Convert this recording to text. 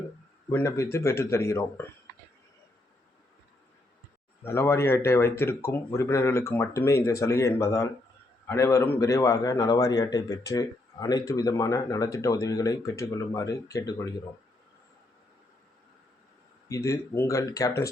விண்ணப்பித்து பெற்றுத்தருகிறோம். நலவாரிய அட்டை வைத்திருக்கும் உறுப்பினர்களுக்கு மட்டுமே இந்த சலுகை என்பதால் அனைவரும் விரைவாக நலவாரிய அட்டை பெற்று அனைத்து விதமான நலத்திட்ட உதவிகளை பெற்றுக்கொள்ளுமாறு கேட்டுக்கொள்கிறோம். இது உங்கள் கேப்டன்.